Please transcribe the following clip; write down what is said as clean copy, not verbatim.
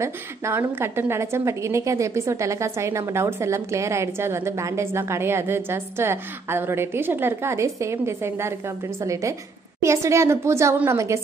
நானும் கட்டுன்னு நினச்சேன். பட் இன்றைக்கி அந்த எபிசோட் டெலிகாஸ்ட் ஆகி நம்ம டவுட்ஸ் எல்லாம் கிளியர் ஆயிடுச்சு. அது வந்து பேண்டேஜ்லாம் கிடையாது, ஜஸ்ட் அவருடைய டிஷர்ட்டில் இருக்க அதே சேம் டிசைன் தான் இருக்குது அப்படின்னு சொல்லிட்டு. எஸ்டர்டே அந்த பூஜாவும் நம்ம கெஸ்.